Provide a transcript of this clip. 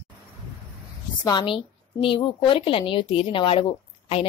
స్వామి, నీవు కోరికలన్నీ తీరినవాడవు. అయిన.